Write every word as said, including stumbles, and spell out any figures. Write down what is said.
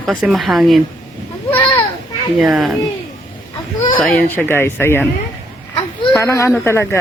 Kasi mahangin. Ayan. So, ayan siya, guys. Ayan. Parang ano talaga.